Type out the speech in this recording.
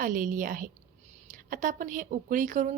आलेली आहे. आता आपण हे उकळी करून.